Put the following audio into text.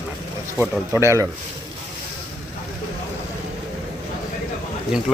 Export వాళ్ళు, తొడయాల వాళ్ళు. దీంట్లో.